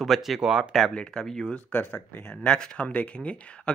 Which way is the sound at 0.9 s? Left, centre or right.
Centre.